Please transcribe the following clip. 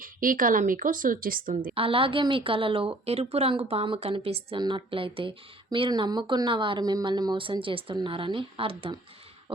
ఈ కల మీకు సూచిస్తుంది. అలాగే మీ కలలో ఎరుపు రంగు పాము కనిపిస్తున్నట్లయితే మీరు నమ్ముకున్న వారు మిమ్మల్ని మోసం చేస్తున్నారని అర్థం.